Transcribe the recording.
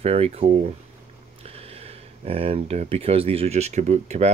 Very cool. And because these are just Cabasse